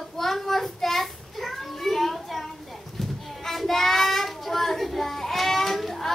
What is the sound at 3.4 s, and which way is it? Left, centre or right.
Child singing, centre.